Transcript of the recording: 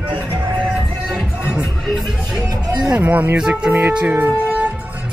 And more music for me to.